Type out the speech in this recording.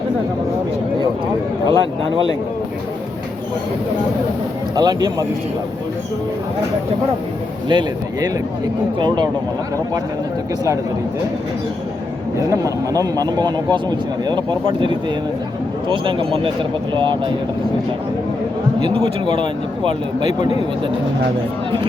ఏమో తెలియదు. అలా దానివల్ల ఏం కాదు. అలాంటి ఏం మా దృష్టికి రాదు. లేదు, ఏం లేదు. ఎక్కువ క్రౌడ్ అవడం వల్ల పొరపాటున ఏదైనా తొక్కిసలాట జరిగితే, ఏదైనా మనం మన కోసం వచ్చినారు, ఏదైనా పొరపాటు జరిగితే ఏదైనా చూసినాక మొన్న తిరుపతిలో ఆడ ఈడ తొక్కిసలాట ఎందుకు వచ్చిన గొడవ అని చెప్పి వాళ్ళు భయపడి వద్దని. అదే.